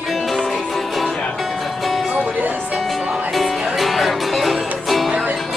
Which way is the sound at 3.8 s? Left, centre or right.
Centre.